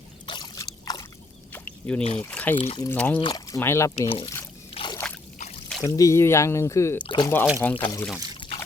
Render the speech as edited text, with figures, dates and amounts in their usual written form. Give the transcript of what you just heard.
อยู่นี่ไข่น้องไม้รับนี่ เพิ่นดีอยู่อย่างหนึ่งคือเพิ่นบ่เอาของกันพี่น้อง